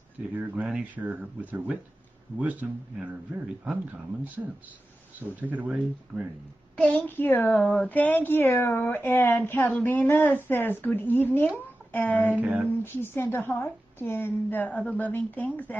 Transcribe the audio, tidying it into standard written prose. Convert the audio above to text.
To hear Granny share with her wit, her wisdom, and her very uncommon sense. So take it away, Granny. Thank you. Thank you. And Catalina says, good evening. And she sent a heart and other loving things.